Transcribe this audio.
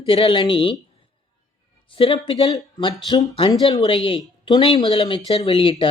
திரளணி சிறப்பிதழ் மற்றும் அஞ்சல் உரையை துணை முதலமைச்சர் வெளியிட்டார்.